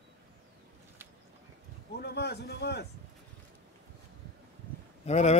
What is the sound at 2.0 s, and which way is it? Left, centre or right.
Speech, left.